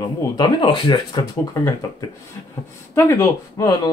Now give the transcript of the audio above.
はもうダメなわけじゃないですか、どう考えたって。だけど、まあ、